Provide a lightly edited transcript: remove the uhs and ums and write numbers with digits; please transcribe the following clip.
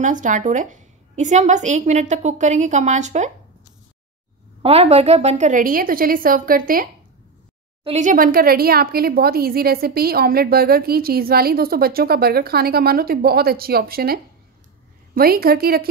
Start हो रहा है। इसे हम बस 1 मिनट तक कुक करेंगे कम आंच पर। हमारा बर्गर बनकर रेडी है, तो चलिए सर्व करते हैं। तो लीजिए बनकर रेडी है आपके लिए बहुत ही easy recipe omelette burger की चीज़ वाली। दोस्तों बच्चों का बर्गर खाने का मन हो तो बहुत अच्छी ऑप्शन है। वही घर की रखी।